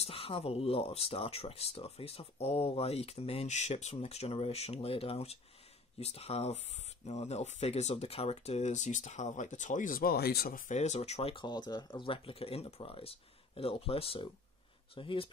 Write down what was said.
Used to have a lot of Star Trek stuff. I used to have all like the main ships from Next Generation laid out. Used to have, you know, little figures of the characters. Used to have like the toys as well. I used to have a phaser, a tricorder, a replica Enterprise, a little playsuit. So here's